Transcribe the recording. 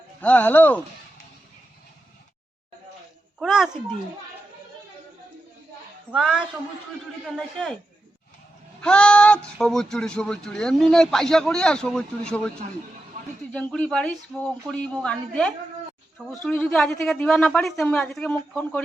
হ্যাঁ, হ্যালো। কোরা আছিস দি? গা সবুজ চুড়ি টুড়ি পেন্দাইছে। হ্যাঁ, সবুজ চুড়ি, সবুজ চুড়ি, এমনি নাই পয়সা কড়ি আর সবুজ চুড়ি, সবুজ চুড়ি। তুই জেংকুড়ি পারিস, মোক অংকুড়ি মোক আনি দে। সবুজ চুড়ি যদি আজি থেকে দিবা না পারিস, তে মুই আজি থেকে মোক ফোন করি।